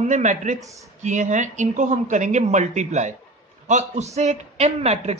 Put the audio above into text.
हमने मैट्रिक्स किए हैं, इनको हम करेंगे मल्टीप्लाई और उससे एक एम मैट्रिक्स।